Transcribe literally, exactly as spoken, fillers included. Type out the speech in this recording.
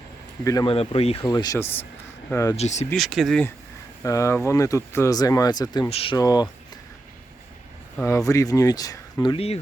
Біля мене проїхали зараз J C B-шки дві. Е, Вони тут е, займаються тим, що е, вирівнюють нулі.